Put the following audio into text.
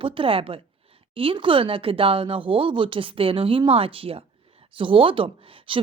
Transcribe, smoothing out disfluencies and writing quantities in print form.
потреби. Інколи накидали на голову частину гіматія. Згодом, щоб